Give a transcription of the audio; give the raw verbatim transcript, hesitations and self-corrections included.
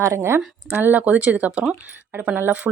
பாருங்கள், நல்லா கொதிச்சதுக்கப்புறம் அடுப்பை நல்லா ஃபுல்.